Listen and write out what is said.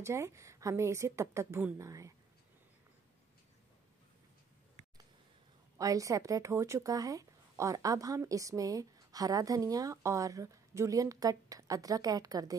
जाए, हमें इसे तब तक भूनना है। ऑयल सेपरेट हो चुका है और अब हम इसमें हरा धनिया और जूलियन कट अदरक ऐड कर देंगे।